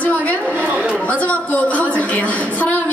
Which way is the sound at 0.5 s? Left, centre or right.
Right.